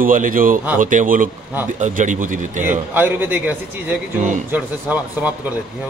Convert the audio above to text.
वाले जो होते हैं वो लोग जड़ी बूटी देते हैं। आयुर्वेद एक ऐसी चीज है कि जो जड़ से समाप्त कर देती है।